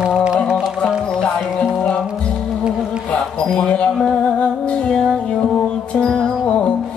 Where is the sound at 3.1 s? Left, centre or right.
Left.